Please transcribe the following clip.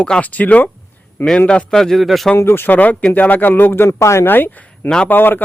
আসছিল মেন রাস্তার যে দুটা সংযোগ সড়ক, কিন্তু এলাকার লোকজন পায় নাই, না পাওয়ার।